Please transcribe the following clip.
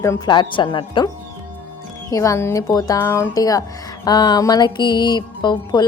Flats అన్నట్టు. ఇవన్నీ పోతూ ఉంటే ఇక మనకి.